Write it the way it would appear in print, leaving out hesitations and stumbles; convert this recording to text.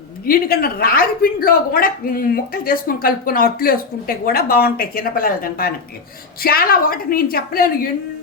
దీనికన్నా రాగి పిండిలో కూడా ముక్కలు చేసుకుని కలుపుకుని అట్లు వేసుకుంటే కూడా బాగుంటాయి చిన్నపిల్లలు తినడానికి. చాలా ఒకటి నేను చెప్పలేను.